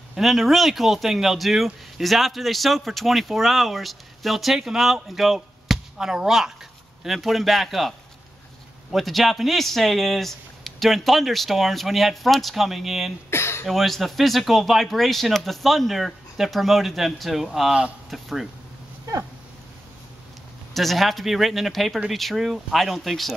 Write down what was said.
And then the really cool thing they'll do is after they soak for 24 hours, they'll take them out and go on a rock and then put them back up. What the Japanese say is during thunderstorms, when you had fronts coming in, it was the physical vibration of the thunder that promoted them to fruit. Yeah. Does it have to be written in a paper to be true? I don't think so.